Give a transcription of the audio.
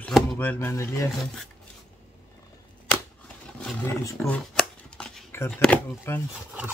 दूसरा मोबाइल मैंने लिया है, अभी इसको करते हैं ओपन।